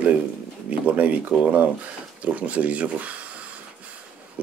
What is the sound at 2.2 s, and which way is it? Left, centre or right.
Speech, right.